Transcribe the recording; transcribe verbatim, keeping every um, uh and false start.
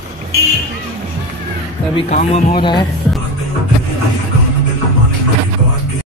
अभी काम वाम हो रहा है।